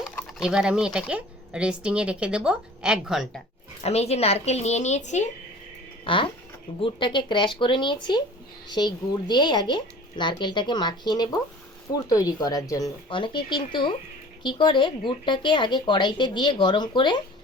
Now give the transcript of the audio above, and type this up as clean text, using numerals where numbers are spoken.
এবার আমি এটাকে রেস্টিংয়ে রেখে দেব 1 ঘন্টা। আমি এই যে নারকেল নিয়ে নিয়েছি আর গুড়টাকে ক্র্যাশ করে নিয়েছি, সেই গুড় দিয়েই আগে নারকেলটাকে মাখিয়ে নেব পুর তৈরি করার জন্য। অনেকে কিন্তু কি করে, গুড়টাকে আগে কড়াইতে দিয়ে গরম করে